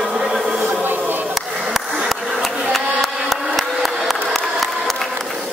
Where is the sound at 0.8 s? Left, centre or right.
Right.